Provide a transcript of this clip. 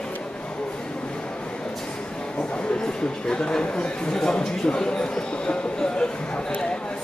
Wenn sie Stunde später heimkommt.